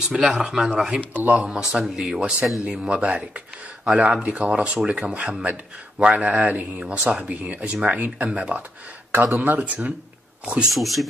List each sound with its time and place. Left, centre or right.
0.1 s speech: centre
1.1 s speech: right
1.4 s speech: centre
3.0 s speech: right
10.7 s speech: centre